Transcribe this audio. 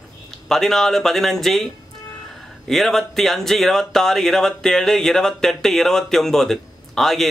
14, 15, 25, 26, 27, 28, 29 ஆகிய